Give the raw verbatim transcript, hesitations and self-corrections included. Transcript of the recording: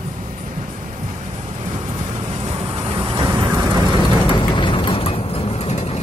(no speech)